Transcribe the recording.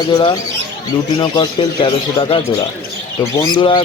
জোড়া, lutino cocktail 1300 টাকা জোড়া। তো বন্ধুরা,